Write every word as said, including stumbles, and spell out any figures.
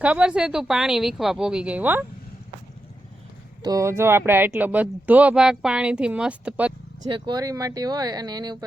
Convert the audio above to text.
ખબર છે તું પાણી વીખવા પોગી ગઈ હો. તો જો આપણે આટલો બધો ભાગ પાણીથી મસ્ત, જે કોરી માટી હોય અને એની ઉપર.